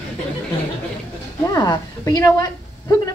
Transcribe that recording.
Yeah, but you know what? Who can